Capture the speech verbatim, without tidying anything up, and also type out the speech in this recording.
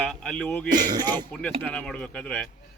ಅಲ್ಲಿ ಹೋಗಿ ಆ ಪುಣ್ಯ ಸ್ನಾನ ಮಾಡಬೇಕಾದ್ರೆ.